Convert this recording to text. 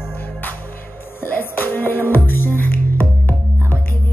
Let's put it in motion. I'ma give you.